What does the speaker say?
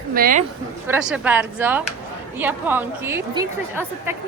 My, proszę bardzo, Japonki. Większość osób tak.